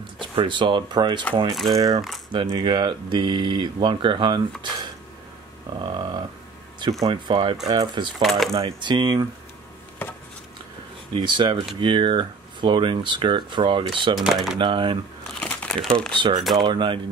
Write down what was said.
It's a pretty solid price point there. Then you got the Lunkerhunt 2.5F is $5.19. The Savage Gear floating skirt frog is $7.99. Your hooks are $1.99.